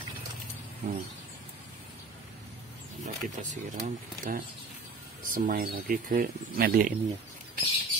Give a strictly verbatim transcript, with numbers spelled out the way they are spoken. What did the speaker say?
Hmm. Udah kita siram, kita semai lagi ke media ini ya.